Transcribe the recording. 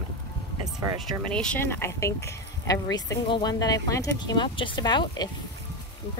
As far as germination, I think every single one that I planted came up just about. If I'm